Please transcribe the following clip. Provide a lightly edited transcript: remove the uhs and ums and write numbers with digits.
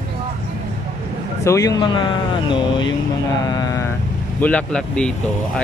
So yung mga bulaklak dito.